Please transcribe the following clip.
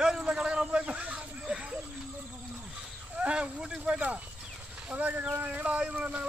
உள்ள கிடக்குறான் போய் வீட்டுக்கு போயிட்டான். அதான் எங்கடா ஆயுதம்.